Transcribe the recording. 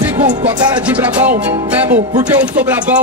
Fico com a cara de brabão mesmo, porque eu sou brabão.